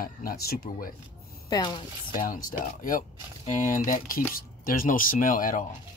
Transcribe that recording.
Not super wet. Balanced. Balanced out. Yep. And that keeps, there's no smell at all.